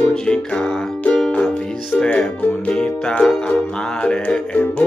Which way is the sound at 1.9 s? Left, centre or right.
Centre.